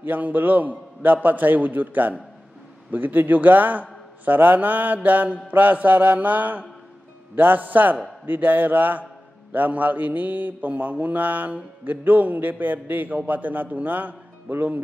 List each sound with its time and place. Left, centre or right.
0.0 s mantra: right